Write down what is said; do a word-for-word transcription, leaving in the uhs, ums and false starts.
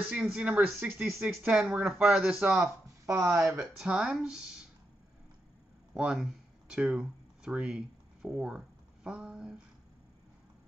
C N C number sixty-six ten. We're gonna fire this off five times. One, two, three, four, five.